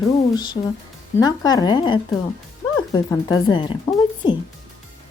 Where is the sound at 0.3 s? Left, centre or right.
Centre.